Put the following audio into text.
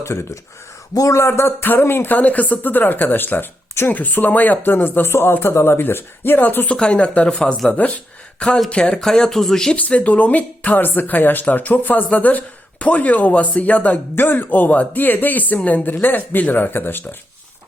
Türüdür. Buralarda tarım imkanı kısıtlıdır arkadaşlar. Çünkü sulama yaptığınızda su alta dalabilir. Yeraltı su kaynakları fazladır. Kalker, kaya tuzu, jips ve dolomit tarzı kayaçlar çok fazladır. Polye Ovası ya da Göl Ova diye de isimlendirilebilir arkadaşlar.